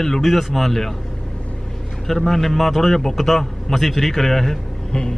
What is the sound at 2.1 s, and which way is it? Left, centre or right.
A man's voice, centre.